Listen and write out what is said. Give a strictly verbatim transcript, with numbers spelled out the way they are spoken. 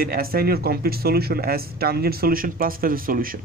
Then assign your complete solution as tangent solution plus phasor solution.